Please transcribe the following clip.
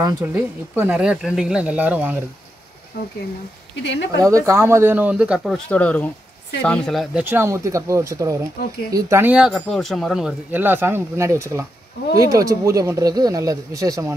சொல்லி இப்போ நிறைய ட்ரெண்டிங்கில் எல்லாரும் வாங்குறது. ஓகேண்ணா. இது என்ன? அதாவது காமதேனு வந்து கற்பவருஷத்தோட இருக்கும் சாமி சிலை, தட்சிணாமூர்த்தி கற்பவருஷத்தோட வரும். இது தனியாக கற்பவருஷ மரம்னு வருது. எல்லா சாமியும் பின்னாடி வச்சுக்கலாம். வீட்டில் வச்சு பூஜை பண்ணுறதுக்கு நல்லது, விசேஷமான.